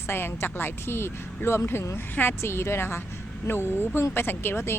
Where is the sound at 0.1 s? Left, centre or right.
Left.